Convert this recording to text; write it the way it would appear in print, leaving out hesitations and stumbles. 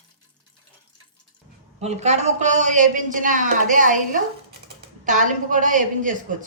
ములక్కాడ ముక్కలు వేపించిన అదే ఆయిల్లో తాలింపు కూడా వేపించేసుకోవచ్చు.